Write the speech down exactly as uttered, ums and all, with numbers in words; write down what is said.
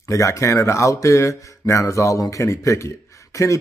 They got Canada out there. Now it's all on Kenny Pickett. Kenny